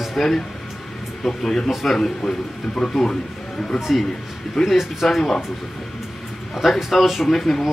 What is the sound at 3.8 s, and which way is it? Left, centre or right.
Speech, centre.